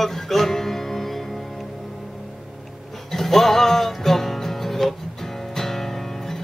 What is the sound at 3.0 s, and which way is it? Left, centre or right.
Music, centre.